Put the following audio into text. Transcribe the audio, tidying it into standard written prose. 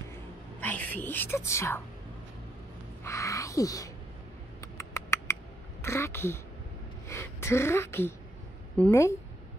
Wijfie, is dat zo? Hi. Trakkie. Trakkie. Nee.